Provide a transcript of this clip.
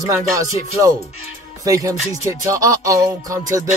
Man got a sick flow. Fake MCs tip to uh-oh, come to the